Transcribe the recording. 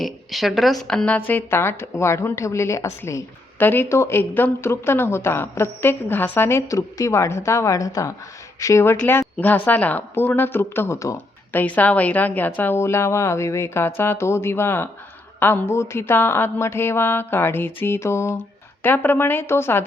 षड्रस अन्नाचे ताट वाढून ठेवलेले असले तरी तो एकदम तृप्त न होता प्रत्येक घासाने तृप्ती वाढता वाढता शेवटल्या घासाला पूर्ण तृप्त होतो. तैसा वैराग्याचा ओलावा, विवेकाचा तो दिवा, आंबुथिता आत्मठेवा काढीची तो. त्याप्रमाणे तो.